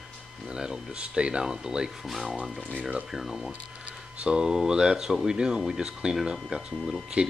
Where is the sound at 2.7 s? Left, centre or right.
Right.